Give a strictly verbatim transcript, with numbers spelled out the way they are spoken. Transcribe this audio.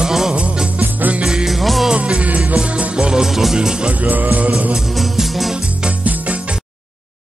Néha még a Balaton is megáll.